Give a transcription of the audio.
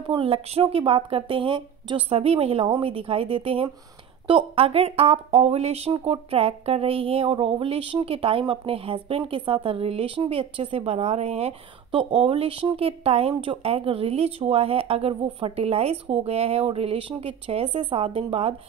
उन लक्षणों की बात करते हैं जो सभी महिलाओं में दिखाई देते हैं। तो अगर आप ओवुलेशन को ट्रैक कर रही हैं और ओवुलेशन के टाइम अपने हस्बैंड के साथ रिलेशन भी अच्छे से बना रहे हैं, तो ओवुलेशन के टाइम जो एग रिलीज हुआ है अगर वो फर्टिलाइज हो गया है और रिलेशन के 6 से 7 दिन बाद।